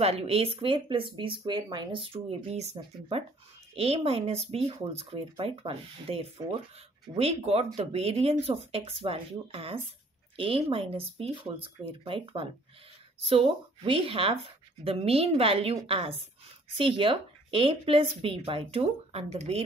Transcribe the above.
Value a square plus b square minus 2ab is nothing but a minus b whole square by 12. Therefore, we got the variance of x value as a minus b whole square by 12. So, we have the mean value as, see here, a plus b by 2 and the